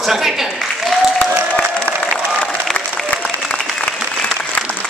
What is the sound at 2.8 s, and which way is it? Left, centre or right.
Applause, left.